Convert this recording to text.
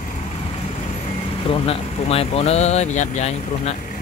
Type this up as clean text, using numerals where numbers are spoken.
គ្រោះថ្នាក់ពុកម៉ែបងប្អូនអើយប្រយ័ត្នប្រយែងគ្រោះថ្នាក់។